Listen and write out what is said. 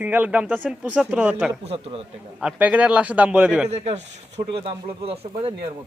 সিঙ্গেলের দাম চাচ্ছেন 75,000 টাকা। 75,000 টাকা। আর প্যাকেজের লাস্টের দাম বলে দিবেন। প্যাকেজের একটা ছোট করে দাম বলে দেবো দর্শক ভাইদের নেওয়ার মতো।